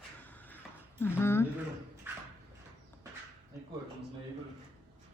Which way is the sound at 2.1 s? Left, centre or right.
Centre.